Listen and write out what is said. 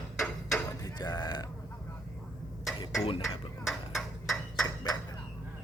ก่อนที่จะ เทปูนนะครับเราก็มา เช็คแบบกัน